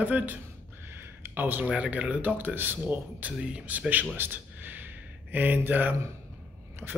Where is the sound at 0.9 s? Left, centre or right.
Right.